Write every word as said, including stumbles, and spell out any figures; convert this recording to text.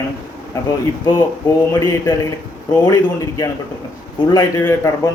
അപ്പോൾ ഇപ്പോൾ കോമഡി ആയിട്ട് അല്ലെങ്കിൽ ട്രോൾ ചെയ്തുകൊണ്ടിരിക്കുകയാണ്. ഇപ്പോൾ ഫുള്ളായിട്ട് ടർബോ.